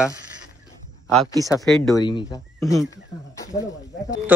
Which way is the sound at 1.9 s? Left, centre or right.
Centre.